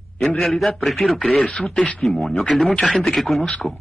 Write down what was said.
En realidad prefiero creer su testimonio que el de mucha gente que conozco.